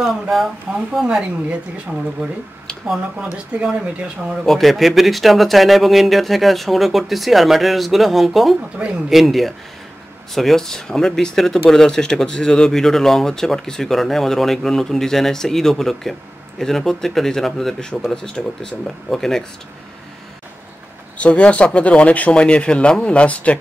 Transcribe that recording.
আমরা হংকং আর ইন্ডিয়া থেকে সংগ্রহ করি, অন্য কোনো দেশ থেকে আমরা মেটেরিয়াল সংগ্রহ করি। ওকে, ফেব্রিক্সটা আমরা চায়না এবং ইন্ডিয়া থেকে সংগ্রহ করতেছি, আর ম্যাটেরিয়ালসগুলো হংকং অথবা ইন্ডিয়া। সো ভিউয়ার্স, আমরা বিস্তারিত বলে দেওয়ার চেষ্টা করতেছি, যদিও ভিডিওটা লং হচ্ছে, বাট কিছুই করার নেই। আমাদের অনেকগুলো নতুন ডিজাইন আসছে ঈদ উপলক্ষে, এই জন্য প্রত্যেকটা ডিজাইন আপনাদেরকে শো করার চেষ্টা করতেছি আমরা। Okay, next. So viewers, আপনাদের অনেক সময় নিয়ে ফেললাম। লাস্ট।